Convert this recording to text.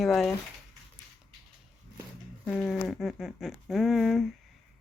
Vaya.